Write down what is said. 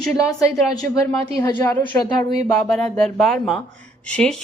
જિલ્લા સહિત રાજ્યભરમાંથી હજારો શ્રદ્ધાળુઓએ બાબાના દરબારમાં શીશ.